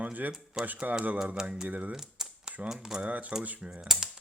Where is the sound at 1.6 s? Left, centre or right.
Right.